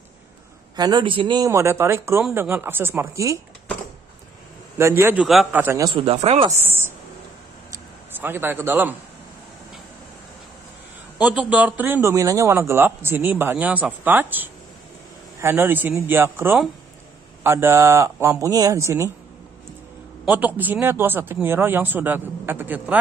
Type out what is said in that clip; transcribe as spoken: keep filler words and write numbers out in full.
Handle di sini mode tarik chrome dengan akses marquee. Dan dia juga kacanya sudah frameless. Sekarang kita lihat ke dalam. Untuk door trim dominannya warna gelap, di sini bahannya soft touch. Handle di sini dia chrome, ada lampunya ya di sini. Untuk di sini dua static mirror yang sudah electric.